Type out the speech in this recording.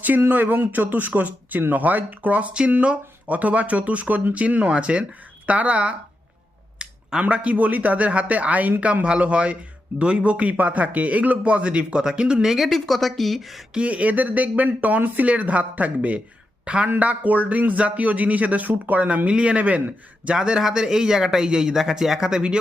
চিহ্ন এবং চতুষ্কোণ চিহ্ন হয়, ক্রস চিহ্ন অথবা চতুষ্কোণ চিহ্ন আছেন, তারা আমরা কি বলি, তাদের হাতে আয় ইনকাম ভালো হয়, দৈব কৃপা থাকে, এগুলো পজিটিভ কথা। কিন্তু নেগেটিভ কথা কি, কি এদের দেখবেন টনসিলের ধাত থাকবে, ঠান্ডা কোল্ড ড্রিঙ্কস জাতীয় জিনিস এদের শ্যুট করে না, মিলিয়ে নেবেন। যাদের হাতের এই জায়গাটা, এই যে দেখাচ্ছি, এক হাতে ভিডিও।